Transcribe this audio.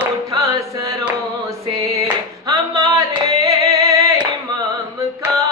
उठा सरों से हमारे इमाम का।